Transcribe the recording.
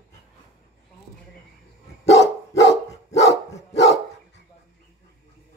(no speech)